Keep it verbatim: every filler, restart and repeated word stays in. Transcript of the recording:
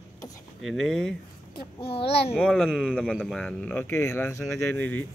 Ini Truk molen. Molen teman-teman. Oke, langsung aja ini di,